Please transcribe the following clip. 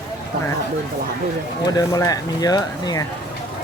ตลาดเดินตลาดด้วยเนี่ย โอ้เดินมาแหละมีเยอะนี่ไง